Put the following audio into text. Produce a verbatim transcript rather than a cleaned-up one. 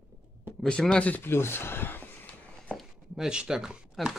восемнадцать плюс. Значит так.